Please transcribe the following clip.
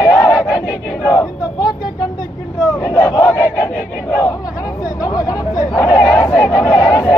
இந்த போக்கை கண்டிக்கின்றோம். தமிழக அரசு, தமிழக அரசு.